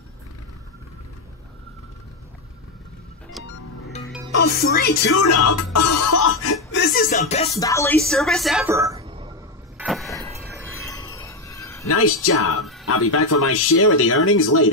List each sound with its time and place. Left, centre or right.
3.4 s music: centre
4.4 s speech: left
5.1 s music: left
7.5 s speech: centre
9.8 s a sound: centre
11.9 s speech: left